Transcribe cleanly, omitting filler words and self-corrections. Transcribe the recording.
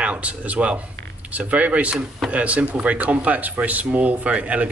Out as well. So very, very simple, very compact, very small, very elegant.